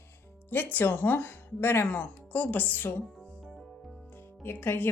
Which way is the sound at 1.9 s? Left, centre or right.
Left.